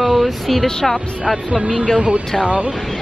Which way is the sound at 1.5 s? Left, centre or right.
Right.